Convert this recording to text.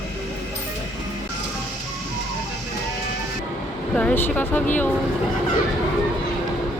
날씨가 사기요.